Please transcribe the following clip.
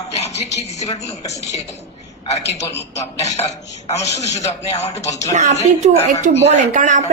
আপনি কি দিতে পারবেন ওর কাছে খেয়ে দেন, আর কি বলবো আপনি? আমার শুধু শুধু আপনি আমাকে বলতে না, আপনি একটু একটু বলেন, কারণ।